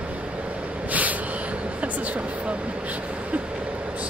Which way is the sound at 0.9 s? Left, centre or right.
Right.